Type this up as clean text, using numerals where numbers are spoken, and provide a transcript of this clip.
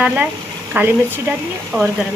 डाला है, काली मिर्ची डाली है और गरम।